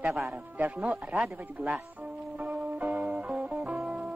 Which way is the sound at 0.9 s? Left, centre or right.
Centre.